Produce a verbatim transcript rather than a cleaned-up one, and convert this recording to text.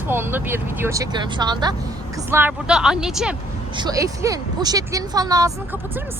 Fonlu bir video çekiyorum şu anda. Kızlar burada. Anneciğim, şu Eflin poşetlerin falan ağzını kapatır mısın?